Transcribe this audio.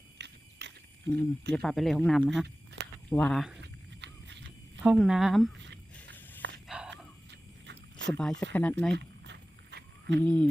เดี๋ยวพาไปเลยห้องน้ำนะคะ ว่า ห้องน้ำ สบายสักขนาดไหน นี่